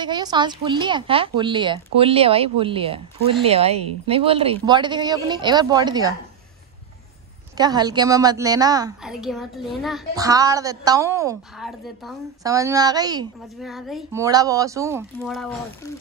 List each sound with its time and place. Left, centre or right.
0.0 s a woman's voice: centre
7.5 s a woman's voice: centre
9.0 s a child's voice: centre
10.1 s a woman's voice: centre
12.4 s a woman's voice: centre
13.6 s a child's voice: centre
14.2 s a woman's voice: centre
15.1 s a child's voice: centre